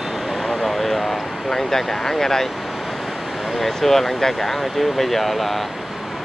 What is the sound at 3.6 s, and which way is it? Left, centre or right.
Speech, centre.